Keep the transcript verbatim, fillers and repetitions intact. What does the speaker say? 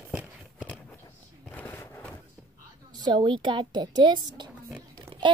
So we got the disc.